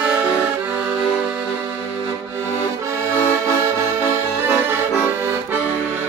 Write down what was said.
(no speech)